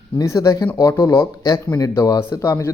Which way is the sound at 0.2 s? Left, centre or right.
Left.